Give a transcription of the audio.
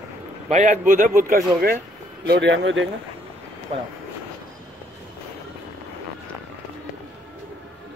भाई आज बुध है, बुध का शौक है। लो रियान भाई देखना, बनाओ।